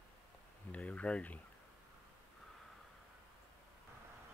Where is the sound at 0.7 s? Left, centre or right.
Centre.